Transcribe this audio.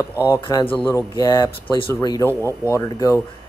All kinds of little gaps, places where you don't want water to go.